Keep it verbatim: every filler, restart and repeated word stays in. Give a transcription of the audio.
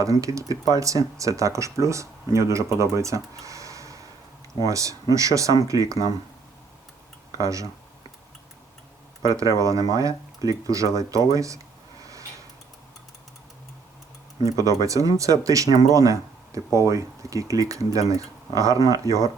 Під пальці, це також плюс, мені дуже подобається. Ось, ну що сам клік нам каже. Перетревела немає, клік дуже лайтовий. Мені подобається. Ну, це оптичні амрони, типовий такий клік для них. Гарна його.